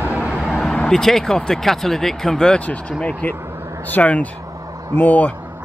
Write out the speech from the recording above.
They take off the catalytic converters to make it sound more